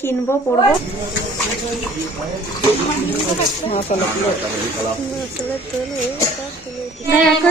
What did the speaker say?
কিনবো, পরবো। এখন।